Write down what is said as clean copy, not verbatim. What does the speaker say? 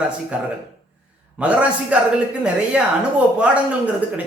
ராசிக்காரர்கள். மகர ராசிக்காரர்களுக்கு நிறைய அனுபவ பாடங்கள்ங்கிறது கிடைக்கும்.